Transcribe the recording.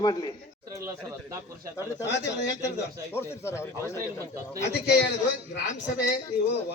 ಮಾಡ್ಲಿ. ಇಲ್ಲ ಸರ್, 14 ವರ್ಷ ಆಯ್ತಲ್ಲ ಸರ್. ಅದೇ ನಾನು ಹೇಳ್ತಿರೋದು. ಅವಸರ ಏನ್ ಬಂತು? 15 ಅದಕ್ಕೆ ಹೇಳುದು, ಗ್ರಾಮ ಸಭೆ ನೀವು.